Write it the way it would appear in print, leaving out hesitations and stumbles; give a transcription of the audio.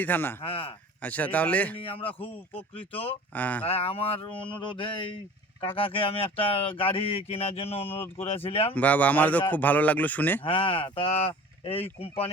থানা। হ্যাঁ। এই আচ্ছা, তাহলে গাড়ি নিয়ে আমরা খুব উপকৃত। হ্যাঁ। তাই আমার অনুরোধে এই কাকাকে আমি একটা গাড়ি কেনার জন্য অনুরোধ করেছিলাম। বাবা, আমার তো খুব ভালো লাগলো শুনে। হ্যাঁ, তা এই কোম্পানি।